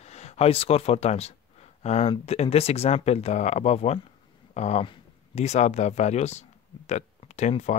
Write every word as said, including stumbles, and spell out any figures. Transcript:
High score four times. And in this example, the above one, uh, these are the values that ten, five.